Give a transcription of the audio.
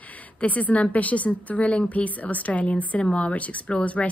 This is an ambitious and thrilling piece of Australian cinema which explores